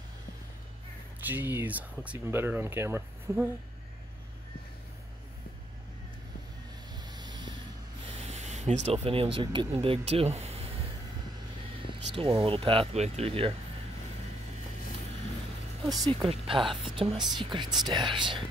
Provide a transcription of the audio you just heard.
Jeez, looks even better on camera. These delphiniums are getting big too. Still want a little pathway through here. A secret path to my secret stairs.